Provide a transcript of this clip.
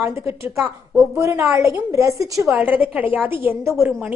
வாழ்ந்துகிட்டு இருக்கான். ஒவ்வொரு நாளையும் ரசிச்சு வாழ்றது கிடையாது எந்த ஒரு மனிதனும்.